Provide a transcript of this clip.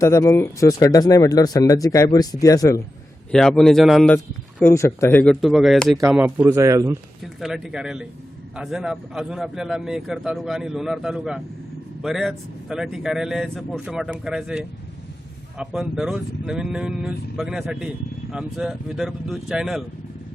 आता मग शोष खड्डाच नाही म्हटल्यावर संडासची काय परिस्थिती असेल हे आपण याच्यावर अंदाज करू शकता. हे गट्टू बघा, याचे काम अपुरच आहे अजून. तलाठी कार्यालय अजून आपल्याला मेहकर तालुका आणि लोणार तालुका बऱ्याच तलाठी कार्यालयाचं पोस्टमार्टम करायचं आहे. आपण दररोज नवीन नवीन न्यूज बघण्यासाठी आमचं विदर्भ दूत चॅनल.